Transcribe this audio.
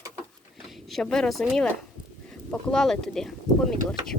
Щоб ви розуміли, поклали туди помідорчик.